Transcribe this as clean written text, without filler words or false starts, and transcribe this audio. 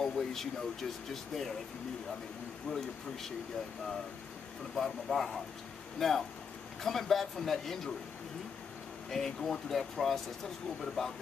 Always, you know, just there if you need it. I mean, we really appreciate that from the bottom of our hearts. Now, coming back from that injury and going through that process, tell us a little bit about